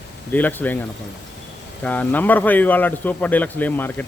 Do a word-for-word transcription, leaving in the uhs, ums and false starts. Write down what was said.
డీలక్స్లు ఏం కనపడలేదు. ఇక నంబర్ ఫైవ్ ఇవాళ సూపర్ డీలక్స్లు ఏం మార్కెట్.